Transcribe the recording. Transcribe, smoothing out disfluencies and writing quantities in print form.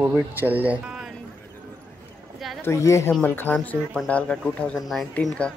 Covid चल जाए। तो ये है मलखान सिंह पंडाल का 2019 का।